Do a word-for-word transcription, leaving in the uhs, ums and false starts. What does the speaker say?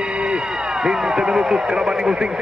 vinte minutos cravadinhos em.